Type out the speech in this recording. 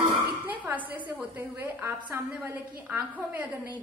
इतने फासले से होते हुए आप सामने वाले की आंखों में अगर नहीं।